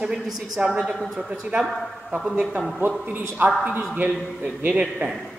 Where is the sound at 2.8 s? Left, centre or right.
Right.